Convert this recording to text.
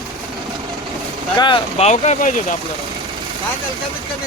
काय भाव काय पाहिजे होता आपल्याला? कमीत कमी.